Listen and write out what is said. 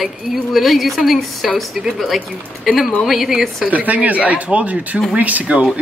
You literally do something so stupid, but like you, in the moment you think it's so The thing is, I told you 2 weeks ago,